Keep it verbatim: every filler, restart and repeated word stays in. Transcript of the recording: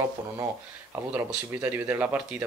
Purtroppo non ho avuto la possibilità di vedere la partita.